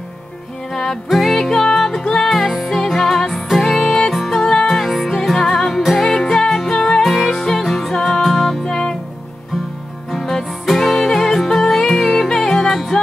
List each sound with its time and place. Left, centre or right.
1.1 s music: centre
3.8 s music: centre
4.1 s music: centre
4.8 s music: centre
8.6 s music: centre
10.1 s music: centre